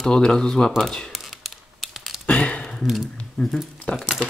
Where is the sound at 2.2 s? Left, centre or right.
Left.